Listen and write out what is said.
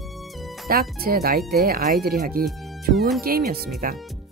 딱 제 나이대의 아이들이 하기 좋은 게임이었습니다.